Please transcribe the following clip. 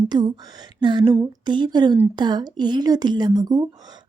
ಎಂದು ನಾನು ದೇವರು ಅಂತ ಹೇಳೋದಿಲ್ಲ ಮಗು.